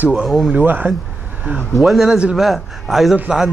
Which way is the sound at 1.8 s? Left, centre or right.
Centre.